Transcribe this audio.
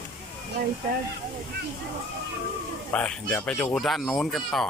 ไป เดี๋ยวไปดูด้านโน้นกันต่อ